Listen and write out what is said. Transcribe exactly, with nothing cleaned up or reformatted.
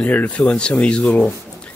Here to fill in some of these little